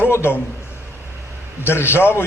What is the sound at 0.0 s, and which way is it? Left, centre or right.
Speech, left.